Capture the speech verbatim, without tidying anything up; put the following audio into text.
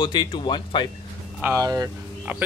Three two one five. আর আপনি।